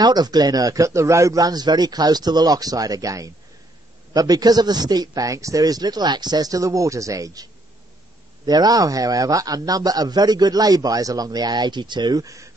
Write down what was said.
Out of Glenurquhart, the road runs very close to the lochside again, but because of the steep banks there is little access to the water's edge. There are, however, a number of very good laybys along the A82.